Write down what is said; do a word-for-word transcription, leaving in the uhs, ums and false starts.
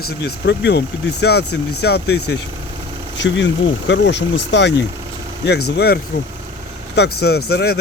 Собі з пробігом п'ятдесят-сімдесят тисяч, щоб він був в хорошому стані, як зверху, так все всередині.